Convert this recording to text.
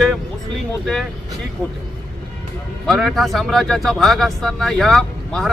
मुस्लिम होते, शीख होते. मराठा साम्राज्याचा भाग असताना या महाराष्ट्र.